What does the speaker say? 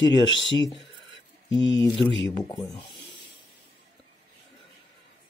HC и другие буквы.